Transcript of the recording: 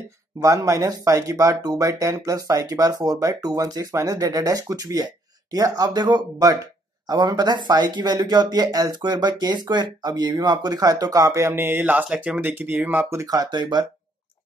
1 minus 5 की power 2 by 10 plus 5 की power 4 by 216 minus data dash कुछ भी है, ठीक है। अब देखो बट अब हमें पता है 5 की वैल्यू क्या होती है, L square by K square. अब ये भी मैं आपको दिखाता हूँ कहाँ पे हमने ये लास्ट लेक्चर में देखी थी, ये भी मैं आपको दिखाता हूँ एक बार।